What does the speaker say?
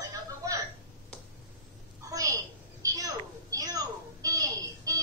Of the word. Queen, Q, U, E, E.